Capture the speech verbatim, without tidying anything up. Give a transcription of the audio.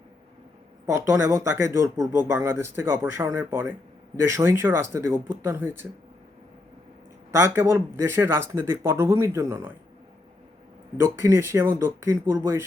পতন এবং তাকে জোরপূর্বক বাংলাদেশ থেকে অপসারণের পরে যে সহিংস রাজনৈতিক অভ্যুত্থান হয়েছে, তা কেবল দেশের রাজনৈতিক পটভূমির জন্য নয়, দক্ষিণ এশিয়া এবং দক্ষিণ পূর্ব এশিয়া।